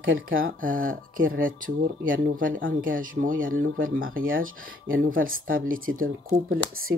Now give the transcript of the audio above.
Quelqu'un qui retourne, il y a un nouvel engagement, il y a un nouvel mariage, il y a une nouvelle stabilité d'un couple. Si.